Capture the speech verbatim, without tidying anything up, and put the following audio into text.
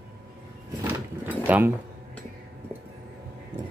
Hitam.